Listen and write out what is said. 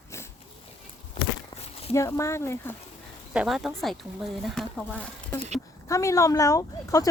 เยอะมากเลยค่ะ แต่ว่าต้องใส่ถุงมือนะคะ เพราะว่า ถ้ามีลมแล้วเขาจะ